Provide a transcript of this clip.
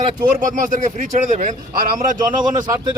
চোর বদমাশদেরকে ফ্রি ছেড়ে দেবেন, আর আমরা জনগণের স্বার্থে।